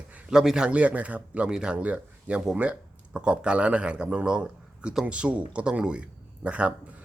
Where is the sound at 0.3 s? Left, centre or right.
Centre.